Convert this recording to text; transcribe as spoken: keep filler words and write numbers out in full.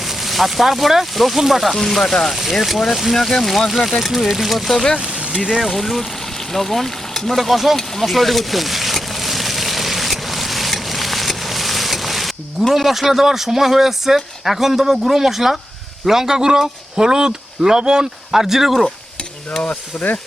আর তারপরে রসুন বাটা। রসুন বাটা। এরপরে তোমাকে মশলাটা একটু রেডি করতে হবে, জিরে, হলুদ, লবণ। তুমি এটা কষো, মশলা রেডি করতে হবে। গুঁড়ো মশলা দেওয়ার সময় হয়ে এসছে, এখন দেবো গুঁড়ো মশলা, লঙ্কা গুঁড়ো, হলুদ, লবণ আর জিরে গুঁড়ো। দাও আস্তে করে।